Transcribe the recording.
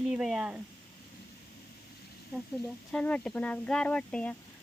बया. असू द्या, छान वाटते, पण आज गार वाटते या.